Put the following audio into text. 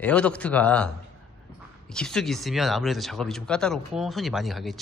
에어덕트가 깊숙이 있으면 아무래도 작업이 좀 까다롭고 손이 많이 가겠죠.